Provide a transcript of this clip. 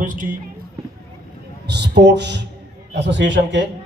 University sports অ্যাসোসিয়েশনকে।